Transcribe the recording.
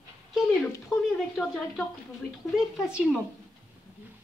Quel est le premier vecteur directeur que vous pouvez trouver facilement?